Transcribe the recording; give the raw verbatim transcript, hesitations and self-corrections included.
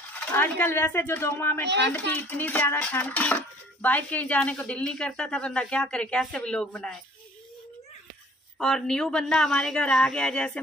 आजकल वैसे जो दो माह में ठंड थी, इतनी ज़्यादा ठंड थी, बाइक कहीं जाने को दिल नहीं करता था, बंदा क्या करे, कैसे भी लोग बनाए। और न्यू बंदा हमारे घर आ गया, जैसे।